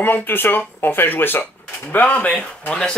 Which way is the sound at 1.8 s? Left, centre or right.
Centre.